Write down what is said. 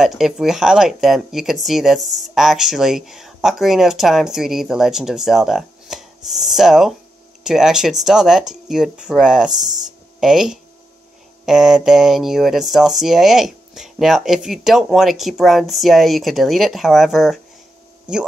But if we highlight them, you can see that's actually Ocarina of Time 3D The Legend of Zelda. So, to actually install that, you would press A, and then you would install CIA. Now, if you don't want to keep around CIA, you can delete it. However, you